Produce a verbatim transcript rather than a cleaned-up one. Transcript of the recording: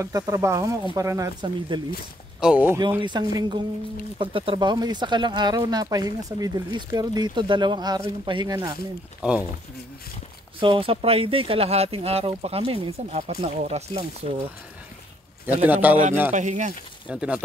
Pagtatrabaho mo kumpara natin sa Middle East. Oo. Yung isang linggong pagtatrabaho, may isa ka lang araw na pahinga sa Middle East, pero dito dalawang araw yung pahinga namin. Oo. So sa Friday, kalahating araw pa kami, minsan apat na oras lang. So Yan tinatawag talagang maraming na pahinga. Yan tinatawag.